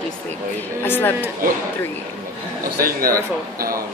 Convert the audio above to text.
You sleep. I slept 3. I was saying that.